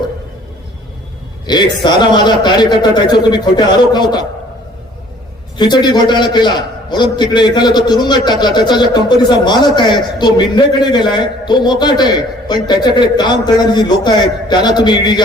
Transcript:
एक साधा माझा कार्यकर्ता, त्याच्यावर तुम्ही खोटे आरोप लावता. खिचडी घोटाळा केला म्हणून तिकडे एकाला तो तुरुंगात टाकला. त्याचा ज्या कंपनीचा मालक आहे तो मिंडेकडे गेलाय, तो मोकाट आहे, पण त्याच्याकडे काम करणारी जी लोक आहेत त्यांना तुम्ही ईडी.